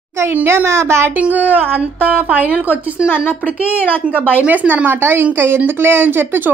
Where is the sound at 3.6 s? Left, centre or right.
Right.